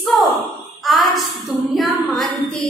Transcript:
को आज दुनिया मानती।